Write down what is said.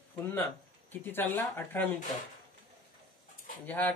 पुन्हा किती चालला? 18 मीटर. म्हणजे हा.